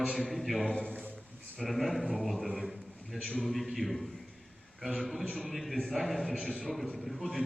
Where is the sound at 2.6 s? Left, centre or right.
Centre.